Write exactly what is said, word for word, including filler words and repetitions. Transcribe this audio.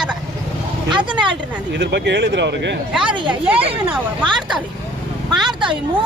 ಅದನ್ನ ಹೇಳ್ರಿ ನಾನು. ಇದ್ರ ಬಗ್ಗೆ ಹೇಳಿದ್ರ ಅವ್ರಿಗೆ? ಯಾರಿಗೆ ಹೇಳಿವಿ ನಾವು, ಮಾಡ್ತಾವಿ ಮಾಡ್ತಾವಿ.